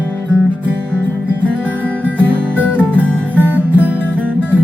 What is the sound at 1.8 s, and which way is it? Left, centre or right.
Music, right.